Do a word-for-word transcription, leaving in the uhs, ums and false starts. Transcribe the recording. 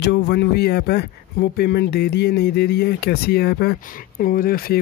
जो one we app है वो पेमेंट दे रही है, नहीं दे रही है, कैसी ऐप है और फेक।